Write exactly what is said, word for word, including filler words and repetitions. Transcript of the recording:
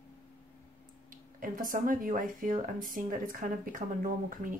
And for some of you, I feel I'm seeing that it's kind of become a normal communication.